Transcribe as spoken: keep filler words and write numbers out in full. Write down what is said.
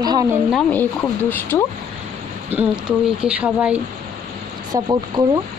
রোহানের নাম। এ খুব দুষ্টু, তো একে সবাই সাপোর্ট করো।